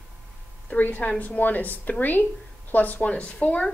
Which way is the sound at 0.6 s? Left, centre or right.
Left.